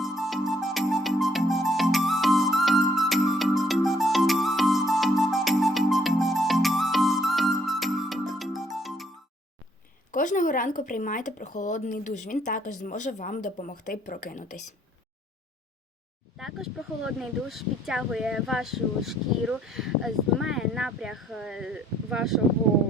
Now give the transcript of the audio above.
Кожного ранку приймайте прохолодний душ, він також зможе вам допомогти прокинутись. Також прохолодний душ підтягує вашу шкіру, знімає напряг вашого.